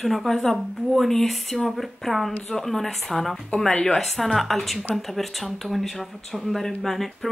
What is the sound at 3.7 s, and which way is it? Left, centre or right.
Speech, centre.